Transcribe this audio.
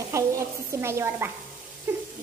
Kay FCC Mayor ba?